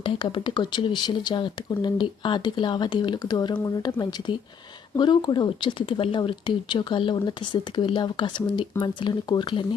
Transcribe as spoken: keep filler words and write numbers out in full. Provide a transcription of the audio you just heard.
ఉంటాయి కాబట్టి ఖర్చుల విషయంలో జాగ్రత్తగా ఉండండి. ఆర్థిక లావాదేవీలకు దూరంగా ఉండటం మంచిది. గురువు కూడా ఉచ్చ స్థితి వల్ల వృత్తి ఉద్యోగాల్లో ఉన్నత స్థితికి వెళ్ళే అవకాశం ఉంది. మనసులోని కోరికలన్నీ.